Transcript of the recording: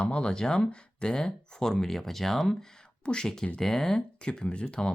Alacağım ve formülü yapacağım. Bu şekilde küpümüzü tamamlayacağım.